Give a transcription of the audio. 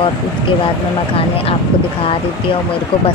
और उसके बाद में मखाने आपको दिखा रही थी और मेरे को।